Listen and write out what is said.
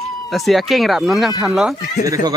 Lasi akeng rap non kangthan lo. ये देखो।